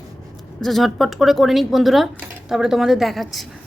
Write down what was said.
আচ্ছা, ঝটপট করে করে নিক বন্ধুরা, তারপরে তোমাদের দেখাচ্ছি।